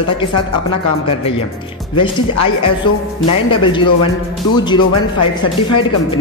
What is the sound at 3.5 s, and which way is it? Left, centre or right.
Speech, centre.